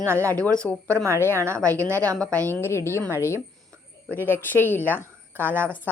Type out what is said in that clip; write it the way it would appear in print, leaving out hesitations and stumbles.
നല്ല അടിപൊളി സൂപ്പർ മഴയാണ്. വൈകുന്നേരം ആകുമ്പോൾ ഭയങ്കര ഇടിയും മഴയും, ഒരു രക്ഷയില്ല കാലാവസ്ഥ.